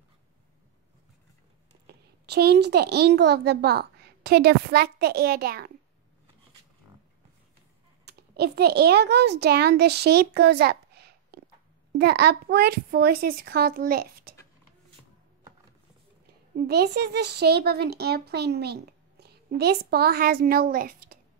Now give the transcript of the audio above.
Change the angle of the ball to deflect the air down. If the air goes down, the shape goes up. The upward force is called lift. This is the shape of an airplane wing. This ball has no lift.